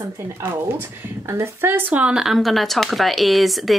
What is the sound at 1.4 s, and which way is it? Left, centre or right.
Speech, right.